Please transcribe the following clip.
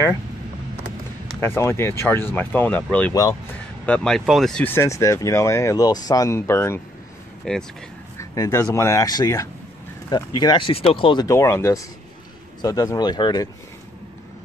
That's the only thing that charges my phone up really well. But my phone is too sensitive, you know, a little sunburn, and it doesn't want to actually, you can actually still close the door on this, so it doesn't really hurt it.